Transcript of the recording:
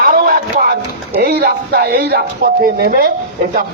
আরো একবার এই রাস্তায়, এই রাজপথে নেমে এটা।